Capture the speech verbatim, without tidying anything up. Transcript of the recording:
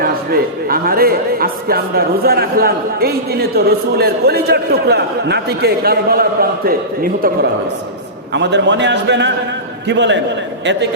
আসবে, আহারে, আজকে আমরা রোজা রাখলাম, এই দিনে তো রসুলের কলিজার টুকরা নাতিকে কারবালার প্রান্তে নিহত করা হয়েছে। আমাদের মনে আসবে না? কি বলেন? এতে।